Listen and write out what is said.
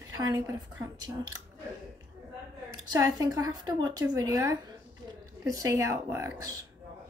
Tiny bit of crunching. So I think I have to watch a video to see how it works.